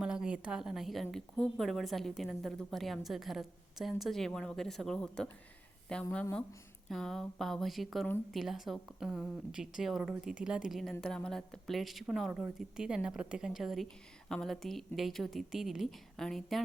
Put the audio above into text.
मला घेता आला नाही, कारण की खूप गडबड झाली होती. नंतर दुपारी आमचं घरच्यांचं जेवण वगैरे सगळं होतं, त्यामुळं मग पावभाजी करून तिला जिची ऑर्डर होती तिला दिली. नंतर आम्हाला प्लेट्सची पण ऑर्डर होती, ती त्यांना प्रत्येकांच्या घरी आम्हाला ती द्यायची होती, ती दिली. आणि त्या.